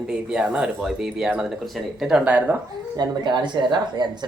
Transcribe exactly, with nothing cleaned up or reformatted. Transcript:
ബേബിയാണ്, ഒരു ബോയ് ബേബിയാണ്. അതിനെക്കുറിച്ച് ഞാൻ ഇട്ടിട്ടുണ്ടായിരുന്നു. ഞാനൊന്ന് കാണിച്ചു തരാം. ദേ അഞ്ച്.